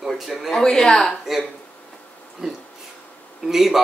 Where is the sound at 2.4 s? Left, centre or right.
Centre.